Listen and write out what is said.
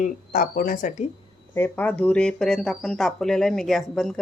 तापवण्यासाठी. हे पहा, धूर येईपर्यंत आपण तापवलेलं आहे. मी गॅस बंद.